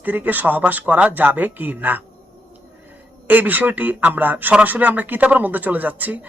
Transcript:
স্ত্রীকে সহবাস করা যাবে কি না, এই বিষয়টি আমরা সরাসরি কিতাবের মধ্যে চলে যাচ্ছি।